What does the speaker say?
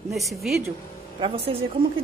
Nesse vídeo, pra vocês verem como que